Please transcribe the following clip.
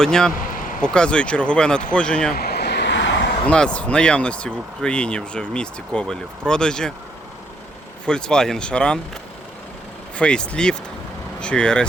Дня. Показую чергове надходження. У нас в наявності в Україні вже в місті Ковелі в продажі Volkswagen Sharan, Facelift чи.